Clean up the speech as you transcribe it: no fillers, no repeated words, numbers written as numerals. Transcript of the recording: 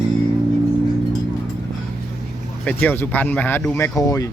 ไปเที่ยวสุพรรณมาหาดูแมคโครอีก